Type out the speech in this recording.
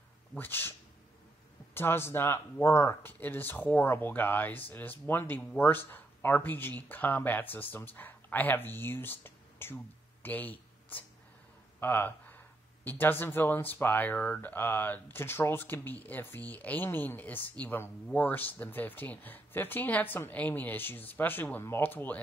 which does not work. It is horrible, guys. It is one of the worst RPG combat systems I have used to date. It doesn't feel inspired. Controls can be iffy. Aiming is even worse than 15. 15 had some aiming issues, especially when multiple